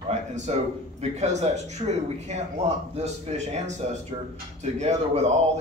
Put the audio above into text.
Right? And so because that's true, we can't lump this fish ancestor together with all